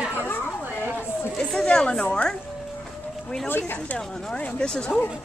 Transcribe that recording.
This is Eleanor. We know this is Eleanor, and this is who?